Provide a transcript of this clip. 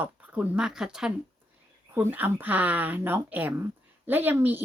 อบคุณมากค่ะท่าน คุณอัมพาน้องแอม และยังมี